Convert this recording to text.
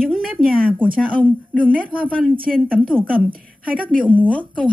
Những nếp nhà của cha ông, đường nét hoa văn trên tấm thổ cẩm hay các điệu múa, câu.